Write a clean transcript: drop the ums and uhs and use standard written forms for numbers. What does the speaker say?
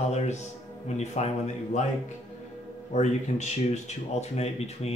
Colors when you find one that you like, or you can choose to alternate between.